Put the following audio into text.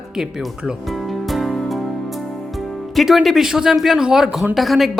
কেঁপে উঠল। টি-20 বিশ্ব চ্যাম্পিয়ন হওয়ার ঘণ্টাখানেক।